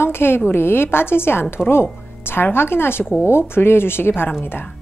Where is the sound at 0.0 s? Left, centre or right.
Left.